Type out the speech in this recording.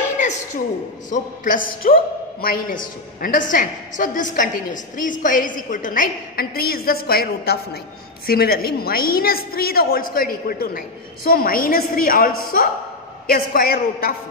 Minus 2. So plus 2 minus 2. Understand? So this continues. 3 square is equal to 9 and 3 is the square root of 9. Similarly, minus 3 the whole square equal to 9. So minus 3 also a square root of